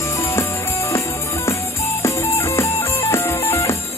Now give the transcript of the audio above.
(no speech)